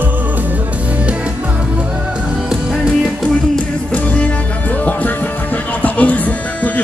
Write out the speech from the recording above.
É amor, é minha cuido mesmo, pronto e acabou. A gente vai canhota Luiz Humberto de.